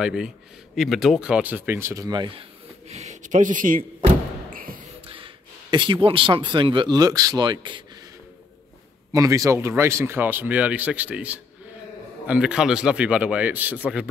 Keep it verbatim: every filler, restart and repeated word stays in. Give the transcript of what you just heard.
Maybe. Even the door cards have been sort of made. I suppose if you if you want something that looks like one of these older racing cars from the early sixties, and the colour's lovely, by the way, it's, it's like a